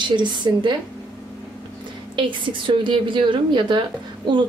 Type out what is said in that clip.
İçerisinde eksik söyleyebiliyorum ya da unut.